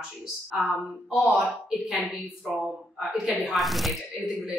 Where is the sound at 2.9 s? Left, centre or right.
Centre.